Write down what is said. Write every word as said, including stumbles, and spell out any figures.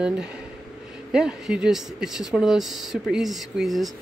yeah, you just, it's just one of those super easy squeezes.